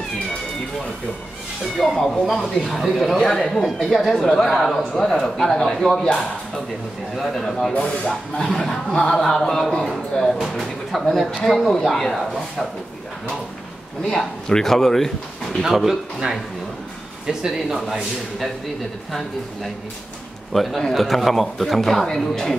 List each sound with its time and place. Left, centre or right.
1.8 s speech: centre
7.8 s speech: left
8.5 s speech: centre
14.0 s speech: centre
15.6 s speech: centre
17.3 s speech: centre
20.5 s speech: centre